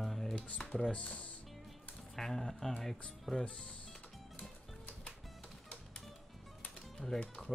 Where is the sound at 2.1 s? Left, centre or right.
Centre.